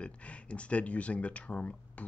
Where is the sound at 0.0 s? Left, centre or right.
Left.